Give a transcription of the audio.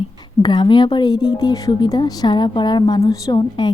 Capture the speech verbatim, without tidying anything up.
গ্রামে আবার এই দিক দিয়ে সুবিধা, সারা পাড়ার মানুষজন এক।